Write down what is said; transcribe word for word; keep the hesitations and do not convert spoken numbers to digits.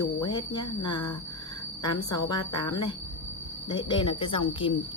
Đủ hết nhá, là tám sáu ba tám này. Đấy, đây là cái dòng kìm.